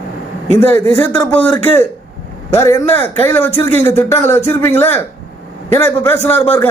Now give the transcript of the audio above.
இந்த திசை திருப்புவதற்கு வேற என்ன கையில் வச்சிருக்கீங்க? திட்டங்களை வச்சிருப்பீங்களே. ஏன்னா இப்போ பேசினார் பாருங்க.